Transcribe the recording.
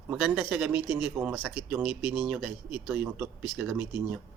Maganda siya gamitin guys kung masakit yung ngipin ninyo guys. Ito yung toothpaste gagamitin niyo.